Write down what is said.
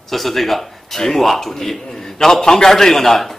这是这个题目啊，主题。然后旁边这个呢。